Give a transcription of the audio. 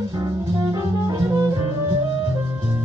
(no speech)